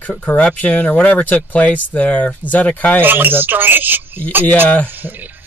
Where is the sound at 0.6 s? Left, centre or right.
Left.